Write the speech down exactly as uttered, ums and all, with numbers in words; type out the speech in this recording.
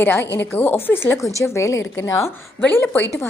எனக்கு ஆபீஸ்ல கொஞ்சம் வேலை இருக்குன்னா வெளியில போயிட்டு.